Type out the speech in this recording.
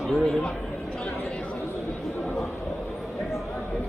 Görelim.